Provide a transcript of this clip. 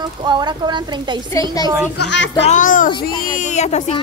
Ahora cobran 35. 35 hasta todo, sí, hasta 50.